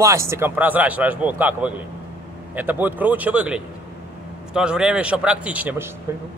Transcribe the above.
Пластиком прозрачным, аж будут как выглядеть. Это будет круче выглядеть. В то же время еще практичнее. Мы сейчас пойду.